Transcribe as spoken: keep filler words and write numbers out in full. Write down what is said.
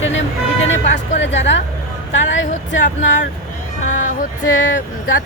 রিটেনে রিটেনে পাশ করে যারা, তারাই হচ্ছে আপনার হচ্ছে জাতীয়।